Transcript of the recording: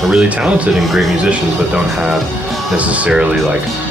Are really talented and great musicians, but don't have necessarily like